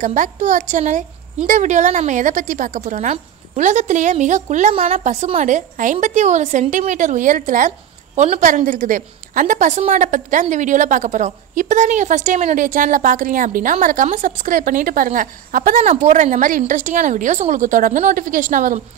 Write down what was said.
Welcome back to our channel. இந்த வீடியோவில் நம்ம எதை பற்றி பார்க்க போகிறோன்னா, உலகத்திலேயே மிக குள்ளமான பசுமாடு 51 சென்டிமீட்டர் உயரத்தில் ஒன்று பிறந்திருக்குது. அந்த பசுமாடை பற்றி தான் இந்த வீடியோவில் பார்க்க போகிறோம். இப்போ தான் நீங்கள் ஃபஸ்ட் டைம் என்னுடைய சேனலை பார்க்குறீங்க அப்படின்னா மறக்காமல் சப்ஸ்கிரைப் பண்ணிட்டு பாருங்கள். அப்போ தான் நான் போடுற இந்த மாதிரி இன்ட்ரெஸ்டிங்கான வீடியோஸ் உங்களுக்கு தொடர்ந்து நோட்டிஃபிகேஷனாக வரும்.